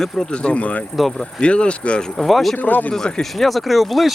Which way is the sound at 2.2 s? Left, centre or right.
Centre.